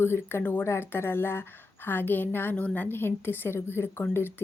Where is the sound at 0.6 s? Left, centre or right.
Left.